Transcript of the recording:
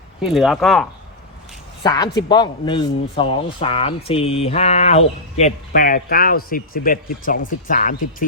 ที่เหลือก็ 30 บ้อง 1 2 3 4 5 6 7 8 9 10 11 12 13 14